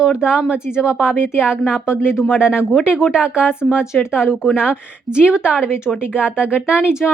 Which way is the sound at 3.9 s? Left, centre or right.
Left.